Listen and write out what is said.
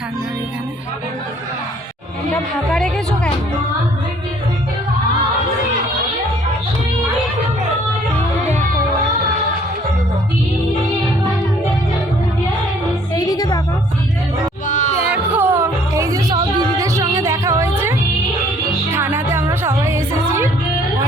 ঠান্ডার এখানে এটা ফাঁকা রেখেছো কেন? এই দেখো, এইদিকে তাকাও। দেখো, এই যে সব দিদিদের সঙ্গে দেখা হয়েছে থানাতে, আমরা সবাই এসেছি।